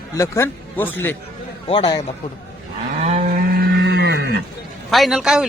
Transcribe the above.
लखन भोसले. ओढा एकदा पुढं. फायनल काय होईल?